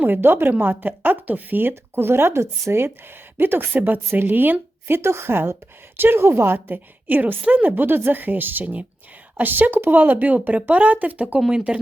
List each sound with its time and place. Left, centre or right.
0.0 s speech: right
1.7 s speech: right
3.7 s speech: right
4.9 s a woman's voice: right
11.3 s speech: centre